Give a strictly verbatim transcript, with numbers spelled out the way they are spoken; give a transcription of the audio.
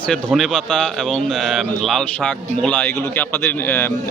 ধনে পাতা এবং আম, লাল শাক, মূলা, এগুলো কি আপনাদের আম,